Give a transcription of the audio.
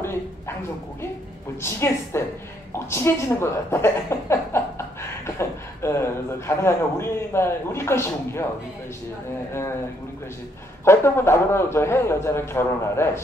우리 양손 꼬기, 뭐 지게 스텝, 꼭 지게 지는 것 같아. 예, 그래서 가능하면 우리말, 우리 것이 옮겨, 우리 것이. 예, 우리 것이. 어떤 분 나보고 저 해외 여자를 결혼하래.